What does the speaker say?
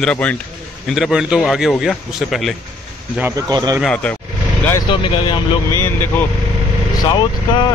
Indira point तो आगे हो गया, उससे पहले जहाँ पे कॉर्नर में आता है। गाइस तो अब निकल गए हम लोग मेन, देखो साउथ का।